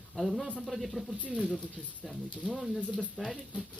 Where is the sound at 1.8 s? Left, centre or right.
Left.